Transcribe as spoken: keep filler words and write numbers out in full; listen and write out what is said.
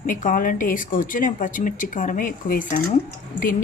మీకు కావాలంటే వేసుకోవచ్చు. నేను పచ్చిమిర్చి కారమే ఎక్కువ వేసాను. దీన్ని.